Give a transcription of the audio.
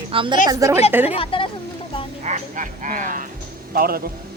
आमदार खासदार वाटतं रे. म्हातारा समजू नका आम्ही. पावर दाखव.